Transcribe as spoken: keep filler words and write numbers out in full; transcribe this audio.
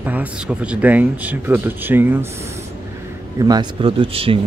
Pasta, escova de dente, produtinhos e mais produtinhos.